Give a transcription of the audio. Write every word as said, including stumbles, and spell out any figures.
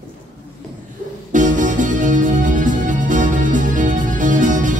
(no speech)